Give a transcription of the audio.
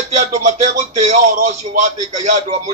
Andũ mategũtĩĩa ũhoro ũcio wa atĩ Ngai handũ.